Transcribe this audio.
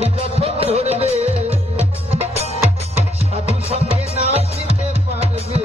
যখন ধরবে সাধু সঙ্গে না আসিতে পারবে।